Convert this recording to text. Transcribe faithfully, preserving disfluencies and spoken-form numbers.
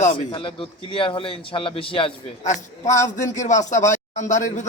তাহলে দুধ ক্লিয়ার হলে ইনশাল্লাহ বেশি আসবে। আজ পাঁচ দিন কির বাচ্চা ভাই, আন্ধারের ভিতর।